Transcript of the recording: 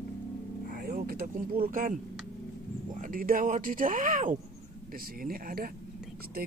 Ayo kita kumpulkan. Wadidaw, wadidaw. Di sini ada.